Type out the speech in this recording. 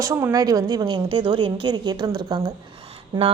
வருஷம் முன்னாடி வந்து இவங்க என்கிட்ட ஏதோ ஒரு என்கொயரி கேட்டிருந்துருக்காங்க. நான்.